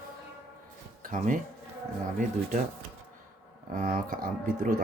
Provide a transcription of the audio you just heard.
খামে আমি দুইটা ভিতরে।